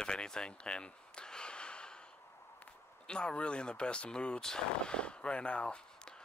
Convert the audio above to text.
If anything, and not really in the best of moods right now.